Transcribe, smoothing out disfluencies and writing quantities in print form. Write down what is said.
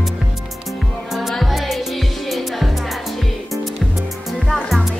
我们会继续等下去，直到长。